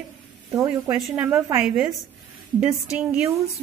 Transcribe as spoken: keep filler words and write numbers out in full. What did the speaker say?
तो your question number five is distinguish.